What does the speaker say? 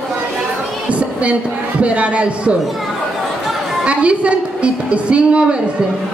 Y se sentó a esperar al sol. Allí sentadita y sin moverse,